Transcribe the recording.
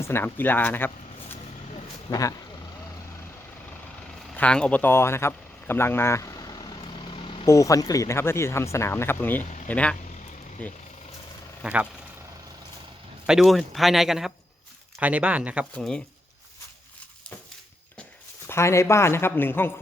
สนามกีฬานะครับ นะฮะ ทางอบตนะครับกำลังมา ปูคอนกรีตนะครับ เพื่อที่จะทำสนามนะครับ ตรงนี้เห็นไหมฮะ นี่ นะครับ ไปดูภายในกันนะครับ ภายในบ้านนะครับ ตรงนี้ ภายในบ้านนะครับหนึ่งห้อง